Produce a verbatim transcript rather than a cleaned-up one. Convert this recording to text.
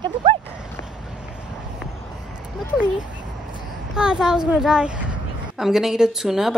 At the park. Luckily, oh, I thought I was gonna die. I'm gonna eat a tuna.